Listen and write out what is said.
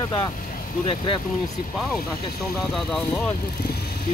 Do decreto municipal, na questão da loja, que